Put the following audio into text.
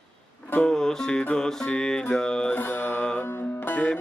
Do, si, do, si, la, la. Re,